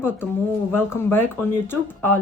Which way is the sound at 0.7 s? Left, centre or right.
Centre.